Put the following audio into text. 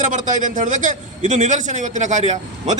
ಬರ್ತಾ ಇದೆ ಅಂತ ಹೇಳೋದಕ್ಕೆ ಇದು ನಿದರ್ಶನ ಇವತ್ತಿನ ಕಾರ್ಯ.